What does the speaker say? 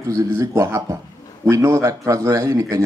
Zilizikwa hapa. We know that Trans Nzoia hii ni Kenya.